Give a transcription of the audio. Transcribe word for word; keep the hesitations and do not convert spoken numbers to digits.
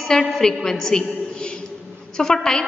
Frequency. So for time